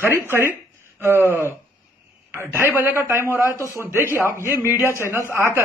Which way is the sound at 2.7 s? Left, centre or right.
Right.